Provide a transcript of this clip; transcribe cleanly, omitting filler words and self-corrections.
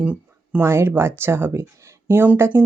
মায়ের বাচ্চা হবে। নিয়মটা কিন্তু।